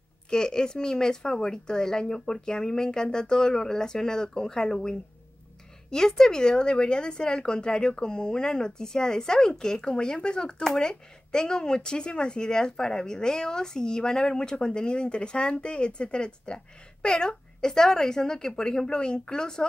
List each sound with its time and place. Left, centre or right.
0.3 s speech: centre